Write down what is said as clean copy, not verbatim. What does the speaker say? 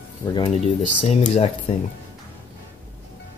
We're going to do the same exact thing.